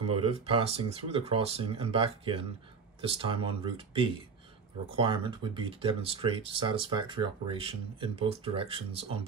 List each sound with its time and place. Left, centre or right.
0.1 s speech: centre